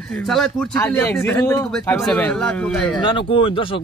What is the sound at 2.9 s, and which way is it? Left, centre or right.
Speech, centre.